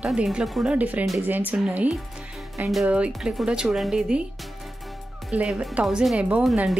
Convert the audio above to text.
దీంట్లో కూడా different designs ఉన్నాయి. అండ్ ఇక్కడ కూడా చూడండి, ఇది 1000 అబోవ్ ఉందండి.